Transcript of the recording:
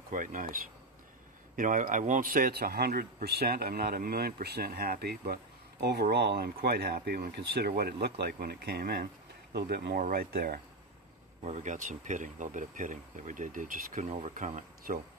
Quite nice. You know, I won't say it's 100%. I'm not a million% happy, but overall I'm quite happy when you consider what it looked like when it came in. A little bit more right there, where we got some pitting, a little bit of pitting that we did. They just couldn't overcome it. So